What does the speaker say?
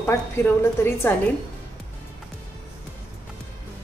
पाट फिरवलं तरी चालेल.